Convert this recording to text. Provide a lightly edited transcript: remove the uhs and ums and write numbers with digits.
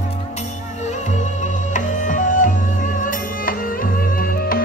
(no speech)